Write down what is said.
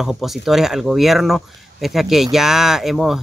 Los opositores al gobierno, pese a que ya hemos